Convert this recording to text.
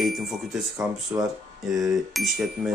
Eğitim Fakültesi kampüsü var. İşletme.